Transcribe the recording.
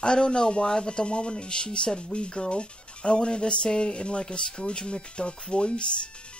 I don't know why, but the moment she said wee girl, I wanted to say it in like a Scrooge McDuck voice.